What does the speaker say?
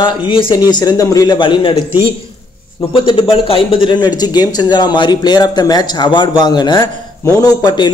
US அணியை சிறந்த முறையில் வழிநடத்தி 38 பாலுக்கு 50 ரன் அடித்து கேம் சேஞ்சராக மாறி player of the match award வாங்கின மோனவ் பட்டேலும்.